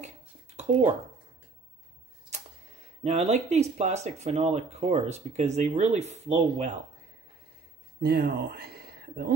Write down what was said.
Core. Now I like these plastic phenolic cores because they really flow well. Now, the